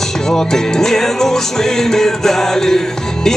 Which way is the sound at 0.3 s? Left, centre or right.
Centre.